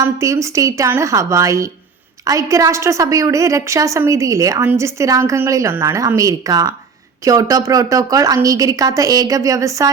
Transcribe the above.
Theme സ്റ്റേറ്റാണ് Hawaii. ഐക്യരാഷ്ട്രസഭയുടെ രക്ഷാസമിതിയിലെ 5 സ്ഥിരാംഗങ്ങളിലൊന്നാണ് America. Kyoto protocol അംഗീകരിക്കാത്ത ഏക വ്യവസായ